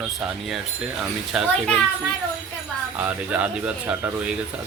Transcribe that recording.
চা নিয়ে আসছে, আমি চা খেয়ে ফেলছি। আর এই যে আদিবার চাটা রয়ে গেছে।